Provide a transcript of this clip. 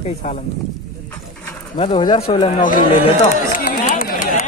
कई साल में मैं 2016 में नौकरी ले लेता हूँ।